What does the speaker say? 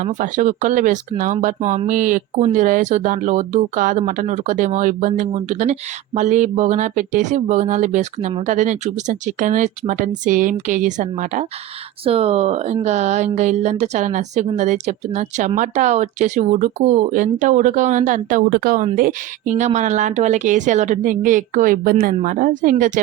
First కుక్కర్లో వేసుకున్నాము. But మా మమ్మీ ఎక్కువ ఉంది రైస్, దాంట్లో వద్దు కాదు మటన్ ఉడకదేమో ఇబ్బందిగా ఉంటుందని మళ్ళీ బొగనా పెట్టేసి బొగనాలు వేసుకున్నాము. అదే నేను చూపిస్తాను, chicken mutton same kgs అనమాట. సో ఇంకా ఇంకా ఇల్లంతా చాలా నస్సిగా ఉంది, అదే చెప్తున్నా. చెమట వచ్చేసి ఉడుకు, ఎంత ఉడక ఉందంటే అంత ఉడక ఉంది. ఇంకా మన లాంటి వాళ్ళకి ఏసీ అలవాటు ఉంటే ఇంకా ఎక్కువ ఇబ్బంది అనమాట. సో ఇంకా.